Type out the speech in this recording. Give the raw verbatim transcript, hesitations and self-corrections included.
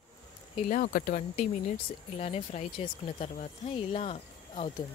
ఇలా ఒక twenty minutes ఇలానే ఫ్రై చేసుకున్న తర్వాత ఇలా అవుతుంది.